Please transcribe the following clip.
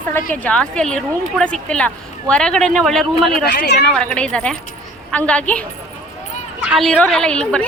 ಸ್ಥಳಕ್ಕೆ ಜಾಸ್ತಿ ಅಲ್ಲಿ ರೂಮ್ ಕೂಡ ಸಿಗ್ತಿಲ್ಲ. ಹೊರಗಡೆನೆ ಒಳ್ಳೆ ರೂಮಲ್ಲಿ ಇರೋಷ್ಟು ಜನ ಹೊರಗಡೆ ಇದ್ದಾರೆ. ಹಂಗಾಗಿ ಅಲ್ಲಿರೋರೆಲ್ಲ ಇಲ್ಲಿಗೆ ಬರ್ತಾರೆ.